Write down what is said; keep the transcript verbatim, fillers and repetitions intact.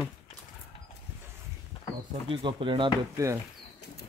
और सभी को प्रेरणा देते हैं।